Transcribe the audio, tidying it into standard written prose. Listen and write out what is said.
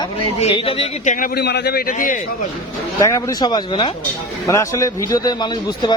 এইটা দিয়ে কি ট্যাংরা পুরি মারা যাবে? এটা দিয়ে ট্যাংরা পুরি সব আসবে না? মানে আসলে ভিডিওতে মানুষ বুঝতে পারবে।